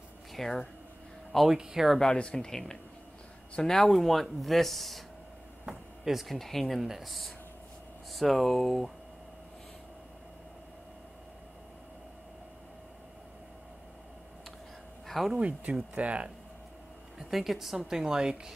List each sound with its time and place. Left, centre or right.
0.3 s a sound: centre
1.5 s speech: centre
2.1 s speech: centre
6.3 s speech: centre
15.0 s speech: centre
15.3 s speech: right
17.2 s speech: centre